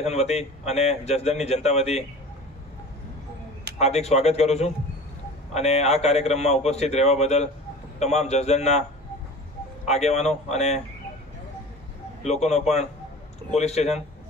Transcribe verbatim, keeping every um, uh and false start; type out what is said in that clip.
વતી અને જસદણની જનતા વતી હાર્દિક સ્વાગત કરું છું અને આ કાર્યક્રમમાં ઉપસ્થિત રહેવા બદલ તમામ જસદણના આગેવાનો અને લોકોનો પણ પોલીસ સ્ટેશન.